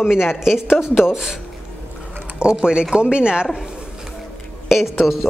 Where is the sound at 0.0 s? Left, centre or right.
Centre.